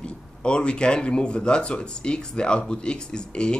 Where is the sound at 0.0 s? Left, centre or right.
Centre.